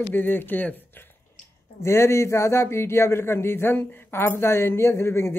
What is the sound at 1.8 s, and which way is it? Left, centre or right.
Speech, left.